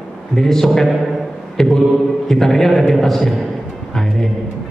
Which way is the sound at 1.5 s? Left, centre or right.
Centre.